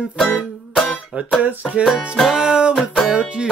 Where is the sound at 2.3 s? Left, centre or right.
Right.